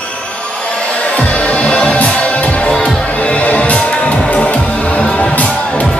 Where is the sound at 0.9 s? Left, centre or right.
Left.